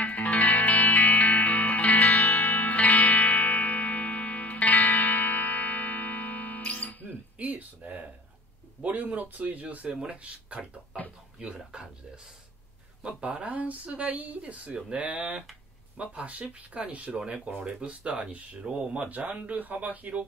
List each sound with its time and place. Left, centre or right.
0.0 s music: left
7.3 s a sound: right
8.8 s speech: right
9.8 s speech: right
11.5 s speech: centre
13.0 s speech: right